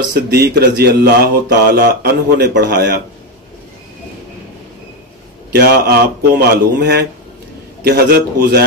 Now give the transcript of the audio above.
सिद्दीक रज़ी अल्लाह ताला अन्हु ने पढ़ाया। क्या आपको मालूम है कि हज़रत उज़ैर।